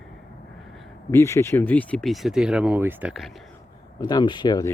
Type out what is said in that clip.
Більше, ніж 250 грамовий стакан. Там ще один.